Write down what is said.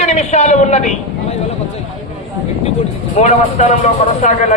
నిమిషాలు ఉన్నది. మూడవ స్థానంలో కొనసాగిన.